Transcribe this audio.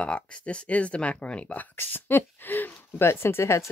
Box. This is the macaroni box. But since it had